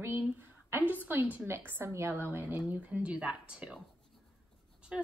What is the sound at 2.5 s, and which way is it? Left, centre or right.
A woman's voice, centre.